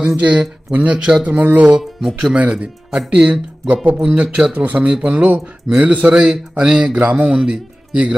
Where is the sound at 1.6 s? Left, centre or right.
Centre.